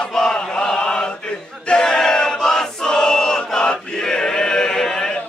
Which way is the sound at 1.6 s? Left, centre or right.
Left.